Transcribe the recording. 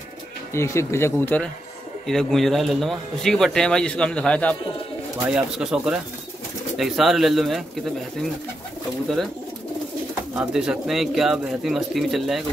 एक से एक गजा कबूतर है, इधर गूंज रहा है लल्लमा, उसी के पट्टे हैं भाई जिसको हमने दिखाया था आपको। भाई आप इसका शौक करें, देखिए सारे लल्लू में कितने बेहतरीन कबूतर है, आप देख सकते हैं क्या बेहतरीन मस्ती में चल रहे हैं।